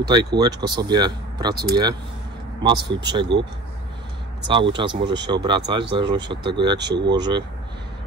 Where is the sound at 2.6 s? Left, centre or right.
Centre.